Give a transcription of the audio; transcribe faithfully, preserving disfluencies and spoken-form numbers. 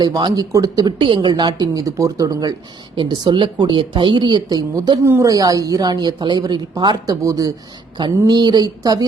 வாங்கி கொடுத்துவிட்டு எங்கள் நாட்டின் மீது போர் தொடுங்கள் என்று சொல்லக்கூடிய தைரியத்தை முதன்முறையாய் ஈரானிய தலைவரில் பார்த்தபோது கண்ணீரை தவிர.